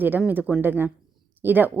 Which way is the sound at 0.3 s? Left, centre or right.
Right.